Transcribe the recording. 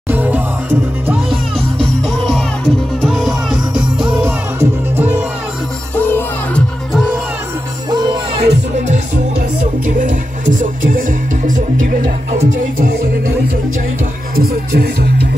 Sogibela, sogibela, sogibela, awujayiva wena nawe uzojayiva, uzojayiva.